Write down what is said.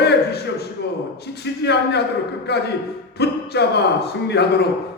주시옵시고 지치지 아니하도록 끝까지 붙잡아 승리하도록.